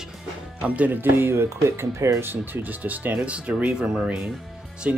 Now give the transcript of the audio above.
I'm going to do you a quick comparison to just a standard. This is the Reaver Marine. So you